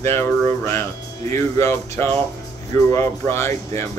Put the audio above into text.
Never around. You grew up tall, you grew up right, then.